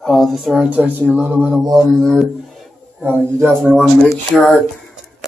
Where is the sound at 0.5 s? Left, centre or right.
Centre.